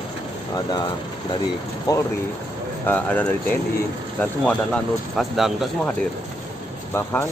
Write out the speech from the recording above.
Ada dari Polri, ada dari TNI, dan semua, dan Lanut, Kasdam, juga semua hadir. Bahkan